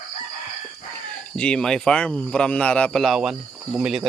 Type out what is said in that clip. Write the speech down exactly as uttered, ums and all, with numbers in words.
G M I Farm from Nara, Palawan. Bumili tayo.